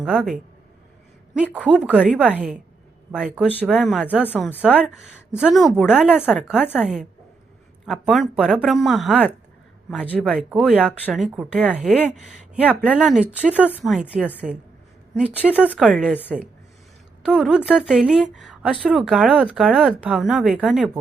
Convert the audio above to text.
सांगावे. मी खूप गरीब आहे. बायकोशिवाय माझा संसार जणू बुडाल्यासारखाच आहे. आपण परब्रह्म आहात. माझी बायको या क्षणी कुठे आहे हे आपल्याला निश्चितच माहिती असेल, निश्चितच कळले असेल. तो वृद्ध तेली अश्रू गाळत गाळत भावना वेगाने.